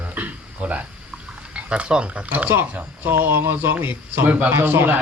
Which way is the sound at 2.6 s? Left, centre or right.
Right.